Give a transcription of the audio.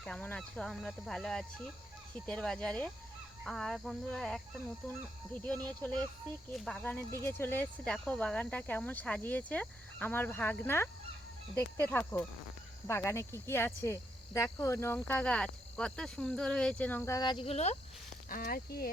কেমন আছো? আমরা তো ভালো আছি শীতের বাজারে। আর বন্ধুরা, একটা নতুন ভিডিও নিয়ে চলে এসেছি, কি বাগানের দিকে চলে এসেছি। দেখো বাগানটা কেমন সাজিয়েছে আমার ভাগনা, দেখতে থাকো বাগানে কি কি আছে। দেখো লঙ্কা গাছ কত সুন্দর হয়েছে লঙ্কা গাছগুলো। আর কি।